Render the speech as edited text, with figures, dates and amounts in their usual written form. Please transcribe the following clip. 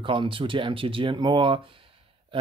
Willkommen zu TMTG and More.